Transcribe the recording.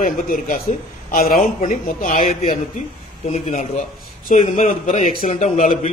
81 காசு. அதை ரவுண்ட் பண்ணி மொத்தம் 1294 ரூபா. ஸோ இந்த மாதிரி வந்து பாருங்க, எக்ஸலண்ட்டாக உங்களால் பில்.